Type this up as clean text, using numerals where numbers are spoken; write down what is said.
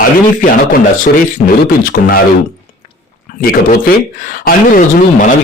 అవినీతి అనకొండ సురేష్ నిరూపించుకున్నారు. ఇకపోతే అన్ని రోజులు మన.